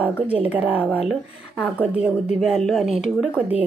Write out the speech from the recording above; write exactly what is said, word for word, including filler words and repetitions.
జీలకర్ర, ఆవాలు, కొద్దిగా ఉద్దిబ్యాళ్ళు అనేటివి కూడా కొద్దిగా.